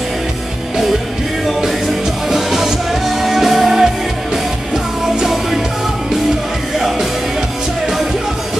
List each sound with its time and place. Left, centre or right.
2.2 s music: centre
5.2 s music: centre